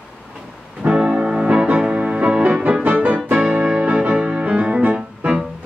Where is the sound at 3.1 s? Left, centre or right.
Right.